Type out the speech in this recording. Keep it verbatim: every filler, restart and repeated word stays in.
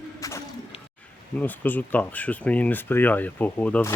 Ну, скажу так, щось мені не сприяє погода.